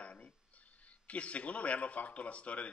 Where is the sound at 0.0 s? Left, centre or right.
Left.